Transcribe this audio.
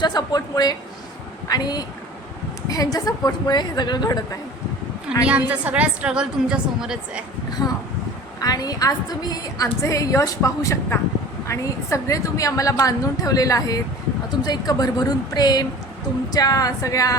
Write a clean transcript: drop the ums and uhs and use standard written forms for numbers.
सपोर्टमुळे आणि ह्यांच्या सपोर्टमुळे हे सगळं घडत आहे. आणि आमचा सगळा स्ट्रगल तुमच्या समोरच आहे. हां, आणि आज तुम्ही आमचं हे यश पाहू शकता आणि सगळे तुम्ही आम्हाला बांधून ठेवलेलं आहे. तुमचं इतकं भरभरून प्रेम, तुमच्या सगळ्या.